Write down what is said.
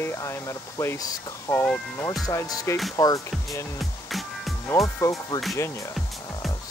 I am at a place called Northside Skatepark in Norfolk, Virginia.